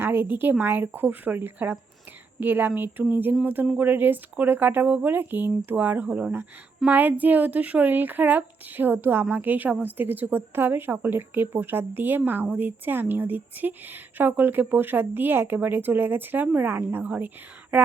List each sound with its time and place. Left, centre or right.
0.0 s speech: right